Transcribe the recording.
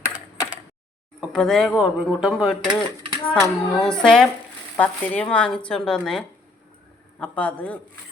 അപ്പോൾ അതേ ഗോപിൻകുട്ടൻ പോയിട്ട് സമൂസയും പത്തിരിയും വാങ്ങിച്ചോണ്ട് വന്നേ. അപ്പം അത്.